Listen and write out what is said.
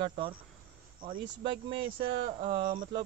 Torque. और इस bike में ऐसा मतलब।